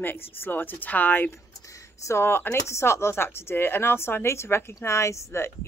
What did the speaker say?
Makes it slower to type. So I need to sort those out today, and also I need to recognise that,